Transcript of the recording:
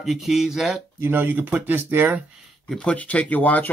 Your keys at, you know, you can put this there. You can take your watch.